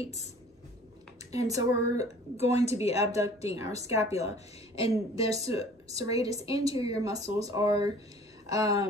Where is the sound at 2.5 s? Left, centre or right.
Left.